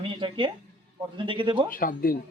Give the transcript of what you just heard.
আমি এটাকে কতদিন রেখে দেবো? 7 দিন।